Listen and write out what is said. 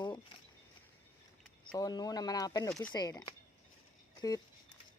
โซนนู้นนะมะนาวเป็นดอกพิเศษอ่ะ คือ